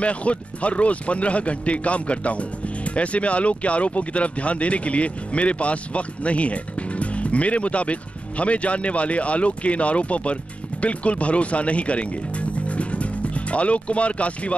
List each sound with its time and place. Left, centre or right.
0.0 s speech: left